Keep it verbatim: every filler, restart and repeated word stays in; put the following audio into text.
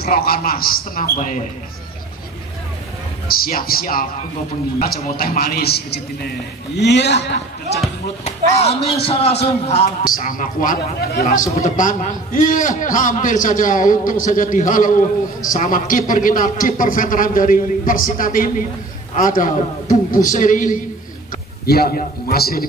Rokan Mas, tenang baik. Siap-siap untuk bengi aja mau teh manis pijitine. Iya, terjadi mulut Amir langsung hampir sama kuat langsung ke depan. Iya, hampir saja, untung saja dihalau sama kiper kita, kiper veteran dari Persita Tim, ada Bung Buseri. Ya, masih di